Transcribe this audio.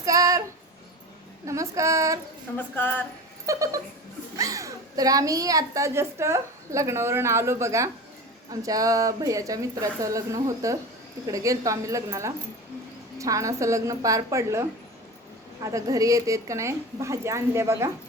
नमस्कार, नमस्कार. नमस्कार. तर आम्ही आत्ता जस्ट लग्नावरून आलो बघा. आमच्या भैयाच्या मित्राचं लग्न होतं, तिकडे गेलतो आम्ही लग्नाला. छान असं लग्न पार पडलं. आता घरी येते का नाही, भाजी आणल्या बघा.